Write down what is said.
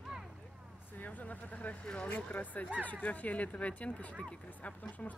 Все, я уже нафотографировала. Ну, красоте. Чуть фиолетовые оттенки еще такие красивые. А потому что, может,